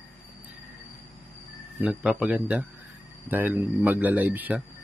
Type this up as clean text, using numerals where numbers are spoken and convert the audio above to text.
Nagpapaganda dahil magla-live siya.